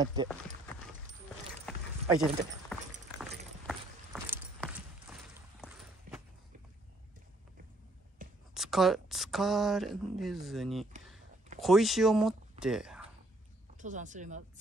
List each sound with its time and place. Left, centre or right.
0.0 s speech: centre
1.7 s clip-clop: centre
2.0 s walk: centre
8.2 s a sound: right
8.5 s speech: centre
13.7 s speech: centre